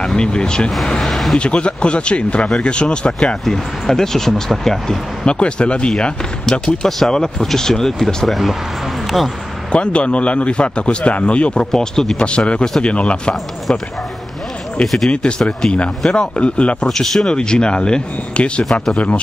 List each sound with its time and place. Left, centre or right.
0.0 s speech: left
1.0 s speech: centre
1.3 s speech: left
3.4 s speech: centre
5.2 s speech: left
8.3 s speech: centre
9.7 s a man's voice: left
11.7 s speech: centre; by 13.3 s left
15.0 s speech: left
16.8 s speech: centre; by 18.7 s left